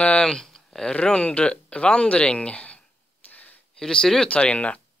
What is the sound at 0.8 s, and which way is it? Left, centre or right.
Speech, left.